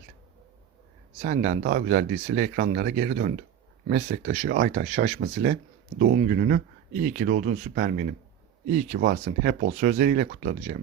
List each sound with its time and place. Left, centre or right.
1.2 s speech: right